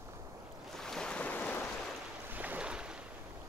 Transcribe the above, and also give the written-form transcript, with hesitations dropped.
(no speech)